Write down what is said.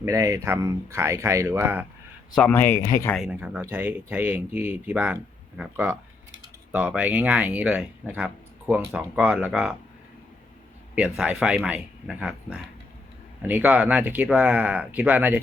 ไม่ได้ทำขายใครหรือว่าซ่อมให้ใครนะครับ เราใช้เองที่บ้านนะครับ ก็ ต่อไปง่ายๆอย่างนี้เลยนะครับควง2ก้อนแล้วก็ เปลี่ยนสายไฟใหม่นะครับนะ อันนี้ก็น่าจะคิดว่าน่าจะ